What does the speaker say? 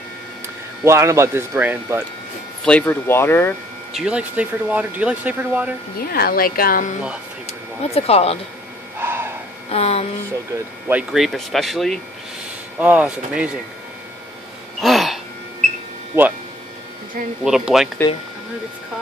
Well, I don't know about this brand, but flavored water. Do you like flavored water? Do you like flavored water? Yeah, like, I love flavored water. What's it called? So good. White grape especially. Oh, it's amazing. What? I'm trying to A little blank there? What it's called.